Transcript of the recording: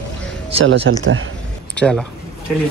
चलो चलते हैं। चलो। चलिए।